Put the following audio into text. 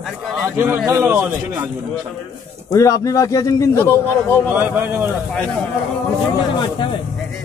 হুজুর আপনি বাকি আছেন কিন্তু।